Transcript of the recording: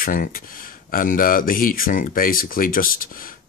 Shrink, and the heat shrink basically just